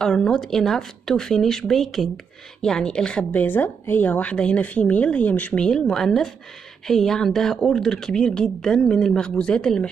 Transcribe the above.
Are not enough to finish baking. يعني الخبازة هي واحدة هنا female، هي مش male، مؤنث، هي عندها order كبير جدا من المخبوزات اللي.